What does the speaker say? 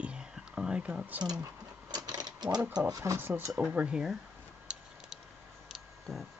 I got some watercolor pencils over here that